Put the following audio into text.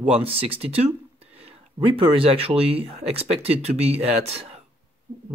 162. Reaper is actually expected to be at